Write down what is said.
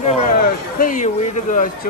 这个可以为这个。